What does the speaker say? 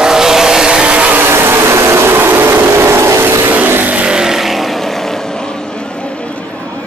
(no speech)